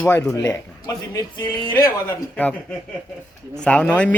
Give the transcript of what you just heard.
วอยรุ่นแรก มันสิมิดซีรีส์เด้ว่าซั่น ครับ สาวน้อย